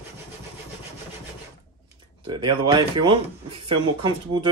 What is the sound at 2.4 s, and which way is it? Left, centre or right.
Speech, centre.